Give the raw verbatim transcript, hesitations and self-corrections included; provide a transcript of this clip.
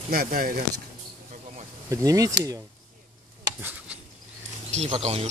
На, дай, Леночка. Поднимите ее. Кинь, пока он не.